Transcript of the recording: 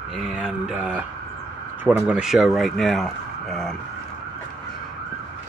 And that's what I'm going to show right now.